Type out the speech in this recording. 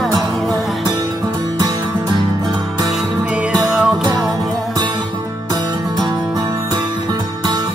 Je suis meilleur gagne.